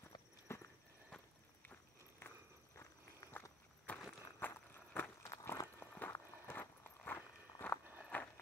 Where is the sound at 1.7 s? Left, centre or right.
Left.